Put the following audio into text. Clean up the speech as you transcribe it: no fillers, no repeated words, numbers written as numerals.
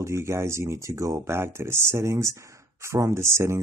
You guys, you need to go back to the settings. From the settings,